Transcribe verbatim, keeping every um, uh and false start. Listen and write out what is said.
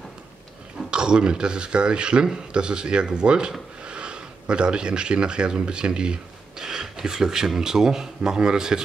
Krümelt. Das ist gar nicht schlimm, das ist eher gewollt, weil dadurch entstehen nachher so ein bisschen die, die Flöckchen. Und so machen wir das jetzt.